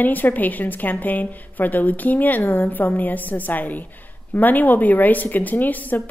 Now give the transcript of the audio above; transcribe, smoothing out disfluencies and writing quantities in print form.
Pennies for Patients campaign for the Leukemia and Lymphoma Society. Money will be raised to continue